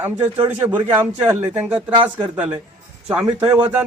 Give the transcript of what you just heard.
आमचे चडशे भुरगे आमचे आहले, तांकां त्रास करताले. सो आमी थंय वचन.